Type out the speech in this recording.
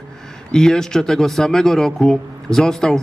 I jeszcze tego samego roku został.